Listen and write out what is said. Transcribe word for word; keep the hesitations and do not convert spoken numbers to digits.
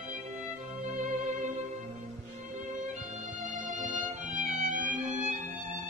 (no speech)